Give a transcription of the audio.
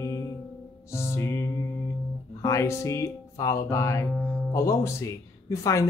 C, high C, followed by a low C. You find